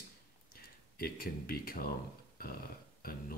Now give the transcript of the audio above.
It can become annoying.